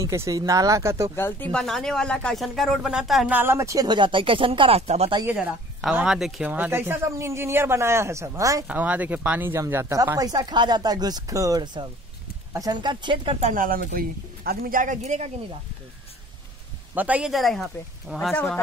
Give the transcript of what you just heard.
कैसे नाला का तो गलती बनाने वाला का, ऐसा का रोड बनाता है, नाला में छेद हो जाता है, कैसन का रास्ता बताइए जरा। वहाँ देखिए, वहाँ देखिए कैसा सब इंजीनियर बनाया है सब। हाँ वहाँ देखिए पानी जम जाता है, सब पैसा खा जाता है घुसखोर सब। ऐसा का छेद करता है नाला में, कोई आदमी जाएगा गिरेगा कि नहीं रास्ते, बताइए जरा। यहाँ पे वहाँ से।